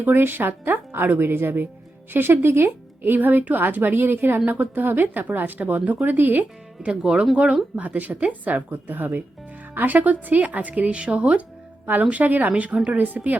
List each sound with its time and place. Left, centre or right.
0.0 s speech: right
6.8 s speech: centre
7.9 s speech: right